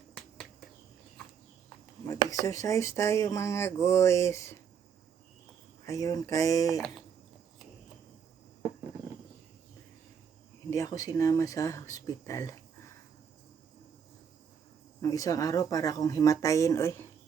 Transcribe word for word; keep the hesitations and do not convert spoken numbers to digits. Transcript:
Mag-exercise tayo, mga guys. Ayun, kay hindi ako sinama sa hospital. Nung isang araw para akong himatayin, oy.